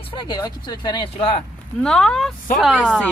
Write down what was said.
Esfreguei, olha que precisa diferença lá. Nossa! Só descer.